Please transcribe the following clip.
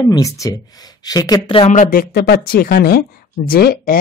মিশছে। সেক্ষেত্রে আমরা দেখতে পাচ্ছি এখানে যে